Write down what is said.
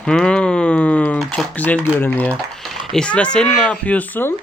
Çok güzel görünüyor. Esra, sen ne yapıyorsun?